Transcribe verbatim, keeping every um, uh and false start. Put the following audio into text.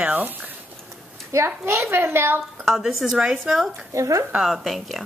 Milk. Your favorite milk. Oh, this is rice milk? Mm-hmm. Oh, thank you.